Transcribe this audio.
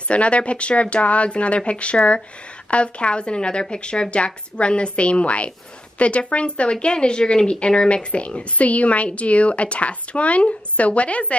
So another picture of dogs, another picture of cows, and another picture of ducks run the same way. The difference though, again, is you're going to be intermixing. So you might do a test one. So what is it?